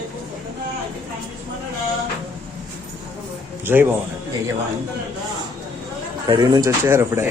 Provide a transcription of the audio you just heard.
జై భవాని. జై భవాని. కడియం నుంచి వచ్చారు అప్పుడే.